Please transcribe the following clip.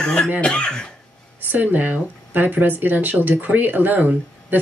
Manner. So now, by presidential decree alone, the